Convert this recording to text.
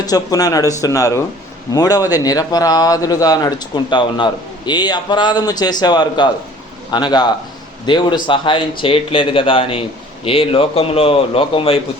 చొప్పున నడుస్తున్నారు. మూడవది నిరపరాధులుగా నడుచుకుంటా ఉన్నారు. ఏ అపరాధము చేసేవారు కాదు. అనగా దేవుడు సహాయం చేయట్లేదు కదా అని ఏ లోకంలో లోకం వైపు.